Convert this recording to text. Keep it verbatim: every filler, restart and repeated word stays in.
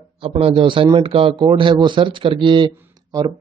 अपना जो असाइनमेंट का कोड है वो सर्च करके और।